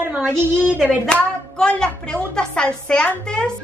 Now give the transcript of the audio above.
Mamá Gigi, de verdad, con las preguntas salseantes.